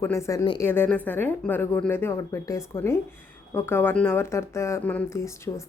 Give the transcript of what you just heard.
సరే ఏదైనా సరే బరువు ఉండేది ఒకటి పెట్టేసుకొని ఒక 1 అవర్ తర్వాత మనం తీసి చూస్తే.